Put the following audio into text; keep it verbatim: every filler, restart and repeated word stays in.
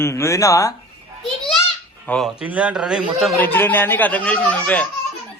నువ్వు తిన్నావా? ఓ తినలే అంటారు. అదే మొత్తం ఫ్రిడ్జ్లో అన్ని కథం చేసి నువ్వే.